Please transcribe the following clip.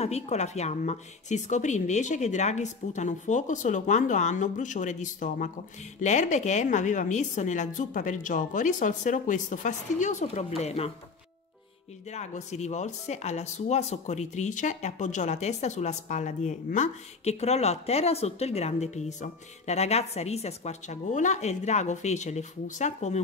Piccola fiamma. Si scoprì invece che i draghi sputano fuoco solo quando hanno bruciore di stomaco. Le erbe che Emma aveva messo nella zuppa per gioco risolsero questo fastidioso problema. Il drago si rivolse alla sua soccorritrice e appoggiò la testa sulla spalla di Emma, che crollò a terra sotto il grande peso. La ragazza rise a squarciagola e il drago fece le fusa come